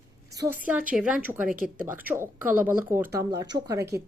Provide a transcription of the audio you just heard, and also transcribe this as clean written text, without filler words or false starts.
Sosyal çevren çok hareketli bak. Çok kalabalık ortamlar, çok hareketli.